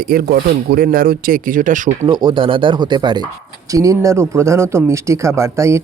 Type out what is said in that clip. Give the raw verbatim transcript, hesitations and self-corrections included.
এর গঠন গুড়ের নাড়ুর চেয়ে কিছুটা শুকনো ও দানাদার হতে পারে। চিনির নাড়ু প্রধানত মিষ্টি খাবার, তাই।